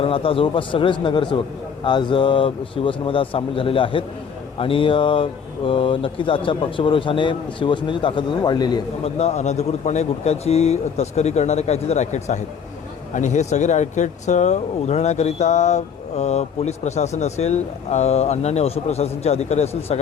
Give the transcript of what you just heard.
कारण आता जवळपास सगळेच नगरसेवक आज शिवसेनेमध्ये आज सामील झालेले आहेत आणि नक्कीच आजच्या पक्षप्रवेशाने शिवसेनेची ताकद अजून वाढलेली आहे. मधनं अनधिकृतपणे गुटख्याची तस्करी करणारे काही तिथे रॅकेट्स आहेत आणि हे सगळे रॅकेट्स उधळण्याकरिता पोलीस प्रशासन असेल, अन्न आणि औषध प्रशासनचे अधिकारी असेल, सगळ्या.